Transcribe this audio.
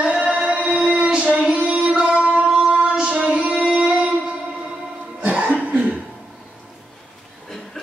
Ey şehit oğlu şehit.